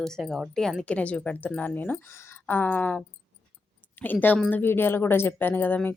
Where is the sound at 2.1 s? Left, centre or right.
Left.